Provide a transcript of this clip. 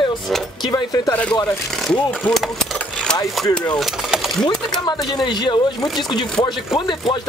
Que vai enfrentar agora o puro Hyperion. Muita camada de energia hoje, muito disco de forja. Quando eclode.